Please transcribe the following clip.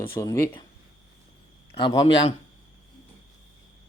00 วิ พร้อมยัง